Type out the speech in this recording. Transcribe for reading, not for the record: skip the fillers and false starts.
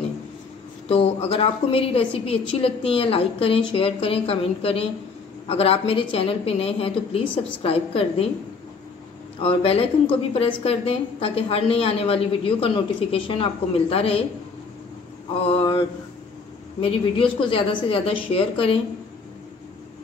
तो अगर आपको मेरी रेसिपी अच्छी लगती है, लाइक करें, शेयर करें, कमेंट करें। अगर आप मेरे चैनल पे नए हैं तो प्लीज़ सब्सक्राइब कर दें और बेल आइकन को भी प्रेस कर दें ताकि हर नई आने वाली वीडियो का नोटिफिकेशन आपको मिलता रहे। और मेरी वीडियोस को ज़्यादा से ज़्यादा शेयर करें।